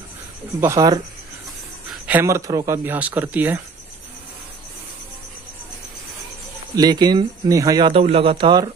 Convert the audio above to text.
बाहर hammer throw का अभ्यास करती है, लेकिन नेहा यादव लगातार।